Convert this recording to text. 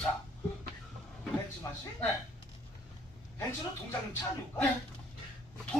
야, 벤츠 맛이? 네. 벤츠는 동장님 차 아니올까? 네.